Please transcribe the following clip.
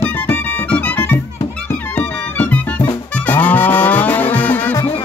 Ay, chiquitito.